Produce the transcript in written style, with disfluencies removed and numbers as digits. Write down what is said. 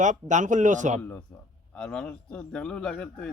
দান করলেও সওয়াব। আর মানুষ তো দেখলেও লাগে তো।